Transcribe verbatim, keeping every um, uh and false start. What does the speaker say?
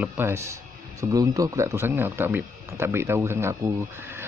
Lepas. Sebelum tu aku tak tahu sangat, aku tak ambil, tak ambil tahu sangat aku.